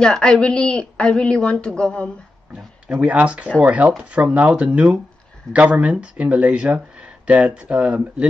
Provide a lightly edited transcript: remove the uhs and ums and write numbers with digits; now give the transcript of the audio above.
Yeah, I really want to go home. Yeah. And we ask for help from now the new government in Malaysia that